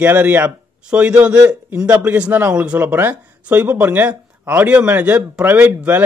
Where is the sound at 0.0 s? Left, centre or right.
Right.